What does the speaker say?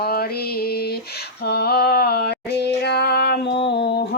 Hare, Hare Ram.